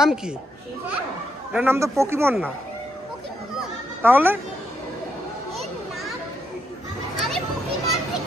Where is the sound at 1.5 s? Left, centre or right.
Centre.